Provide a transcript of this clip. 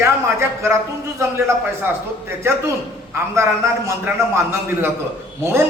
त्या माझ्या करातून जो जमलेला पैसा असतो त्याच्यातून आमदारांना आणि मंत्र्यांना मानधन दिलं जातं. म्हणून.